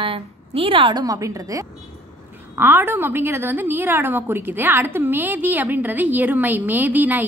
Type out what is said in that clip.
நீராடும் அப்படின்றது. ஆடும் அப்படிங்கிறது வந்து நீராடுமா குறிக்குது. அடுத்து மேதி அப்படின்றது எருமை, மேதினா.